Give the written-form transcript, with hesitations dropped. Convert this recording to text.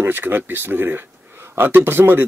Дурочка, написано грех. А ты посмотри.